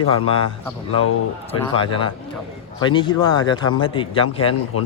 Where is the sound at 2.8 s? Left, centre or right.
Centre.